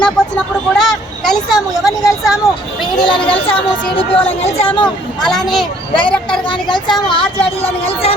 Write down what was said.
వచ్చినప్పుడు కూడా కలిసాము. ఎవరిని కలిసాము? పీడీలను కలిసాము, సిడిపిఓలను కలిసాము, అలానే డైరెక్టర్ గాని కలిసాము, ఆర్జేడీలను కలిసాము.